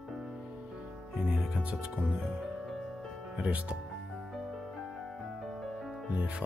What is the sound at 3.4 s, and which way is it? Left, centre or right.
Speech, centre.